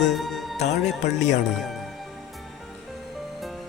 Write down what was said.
താഴെ പള്ളിയാണ്.